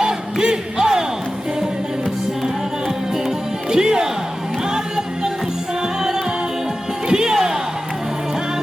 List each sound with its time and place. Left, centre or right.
0.0 s crowd: centre
3.7 s music: centre